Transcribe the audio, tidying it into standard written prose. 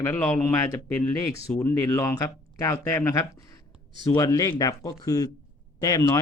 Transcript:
นั้นรองลงมาจะเป็นเลข0เด่นรองครับ9แต้มนะครับ ส่วนเลขดับก็คือแต้มน้อย